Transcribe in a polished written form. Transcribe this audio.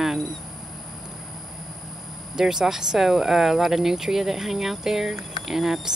There's also a lot of nutria that hang out there, and I've